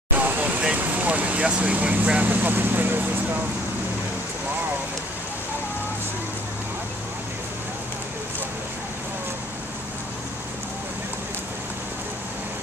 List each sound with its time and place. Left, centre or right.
0.2 s vehicle: right
0.7 s speech: right